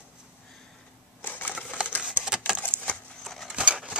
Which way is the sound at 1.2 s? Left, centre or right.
Left.